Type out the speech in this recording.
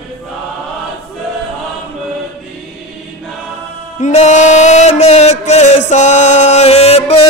Nanak Sahib.